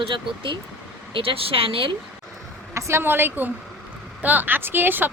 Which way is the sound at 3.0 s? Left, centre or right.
Right.